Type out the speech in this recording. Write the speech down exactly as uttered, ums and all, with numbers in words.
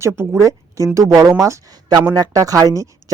পুকুরে, কিন্তু বড় মাছ তেমন একটা খায়নি।